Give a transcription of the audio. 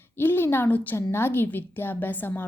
ಇಲ್ಲಿ ನಾನು ಚೆನ್ನಾಗಿ ವಿದ್ಯಾಭ್ಯಾಸ.